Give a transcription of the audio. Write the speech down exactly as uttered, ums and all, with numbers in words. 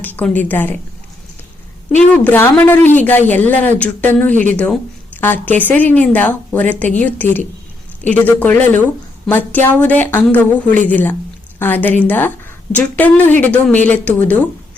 ಹಾಕಿಕೊಂಡಿದ್ದಾರೆ. ನೀವು ಬ್ರಾಹ್ಮಣರು ಈಗ ಎಲ್ಲರ ಜುಟ್ಟನ್ನು ಹಿಡಿದು ಆ ಕೆಸರಿನಿಂದ ಹೊರತೆಗೆಯುತ್ತೀರಿ. ಹಿಡಿದುಕೊಳ್ಳಲು ಮತ್ಯಾವುದೇ ಅಂಗವೂ ಉಳಿದಿಲ್ಲ. ಆದ್ದರಿಂದ ಜುಟ್ಟನ್ನು ಹಿಡಿದು ಮೇಲೆತ್ತುವುದು.